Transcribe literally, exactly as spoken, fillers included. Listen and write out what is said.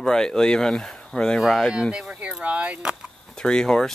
Right, leaving. Were they riding? Yeah, they were here riding. Three horses.